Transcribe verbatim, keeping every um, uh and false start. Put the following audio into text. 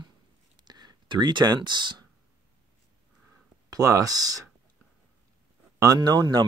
three tenths plus unknown number.